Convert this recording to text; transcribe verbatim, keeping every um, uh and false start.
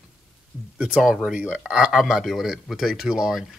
It's already like I, I'm not doing it. It would take too long.